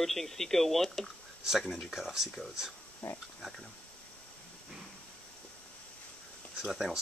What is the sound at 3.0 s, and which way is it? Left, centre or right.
Speech, left.